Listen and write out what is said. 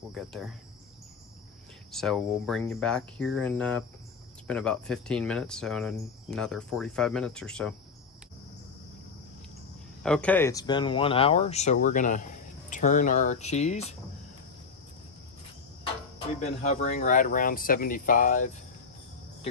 We'll get there. So we'll bring you back here in, it's been about 15 minutes, so in another 45 minutes or so. Okay, it's been 1 hour, so we're gonna turn our cheese. We've been hovering right around 75